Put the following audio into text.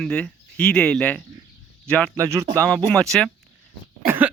Hileyle, cartla curtla ama bu maçı.